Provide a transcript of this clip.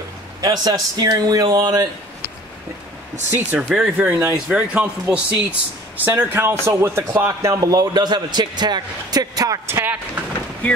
SS steering wheel on it. The seats are very, very nice, very comfortable seats. Center console with the clock down below. It does have a tick-tock tack here.